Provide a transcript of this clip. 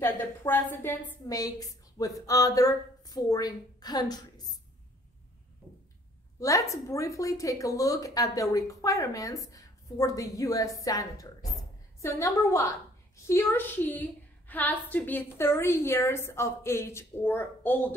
That the president makes with other foreign countries. Let's briefly take a look at the requirements for the U.S. senators. So number one, he or she has to be 30 years of age or older.